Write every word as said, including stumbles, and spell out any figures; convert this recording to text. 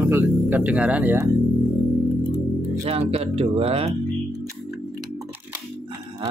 Kedengaran ya. Yang kedua.